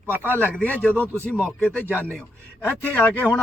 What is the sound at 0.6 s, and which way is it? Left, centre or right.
Speech, left.